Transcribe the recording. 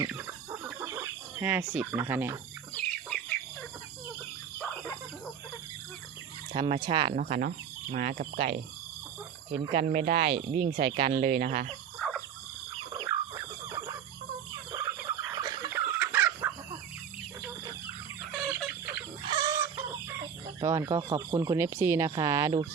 50 นะคะเนี่ย ธรรมชาติเนาะค่ะเนาะ หมากับไก่ เห็นกันไม่ได้วิ่งใส่กันเลยนะคะ ป้าออนก็ขอบคุณคุณ FC นะคะ ดู